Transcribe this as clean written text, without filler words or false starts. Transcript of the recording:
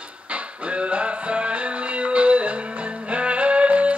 Will I find you in the night?